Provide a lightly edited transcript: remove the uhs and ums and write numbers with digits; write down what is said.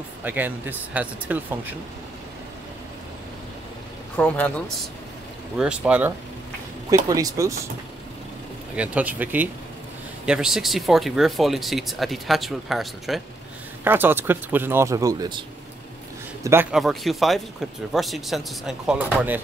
Again, this has the tilt function. Chrome handles, rear spoiler, quick release boot. Again, touch of a key. You have your 60/40 rear folding seats, a detachable parcel tray. Car's also equipped with an auto boot lid. The back of our Q5 is equipped with reversing sensors and color coordinated.